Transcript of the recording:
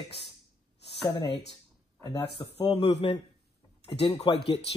6, 7, 8, and that's the full movement. It didn't quite get to